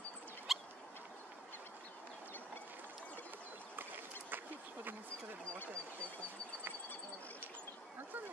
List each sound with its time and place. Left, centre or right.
0.5 s cat: centre
3.7 s boat: right